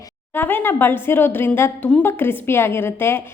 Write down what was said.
ರವೆನ ಬಳಸಿರೋದ್ರಿಂದ ತುಂಬ ಕ್ರಿಸ್ಪಿಯಾಗಿರುತ್ತೆ.